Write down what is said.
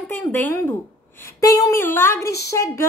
Entendendo. Tem um milagre chegando.